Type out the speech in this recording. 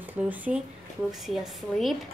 Lucy. Lucy asleep.